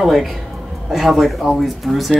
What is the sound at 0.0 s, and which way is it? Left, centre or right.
Speech, centre.